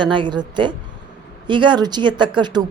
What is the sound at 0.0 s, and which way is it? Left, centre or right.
Speech, centre.